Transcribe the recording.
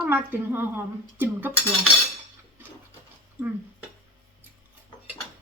มักกินหัวหอมจิ้มกับเกลือ